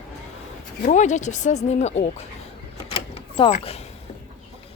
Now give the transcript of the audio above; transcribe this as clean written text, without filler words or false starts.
Бродять, і все з ними ок. Так.